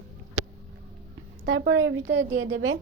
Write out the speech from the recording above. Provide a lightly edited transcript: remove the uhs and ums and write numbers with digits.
তারপর এর ভিতরে দিয়ে দেবে।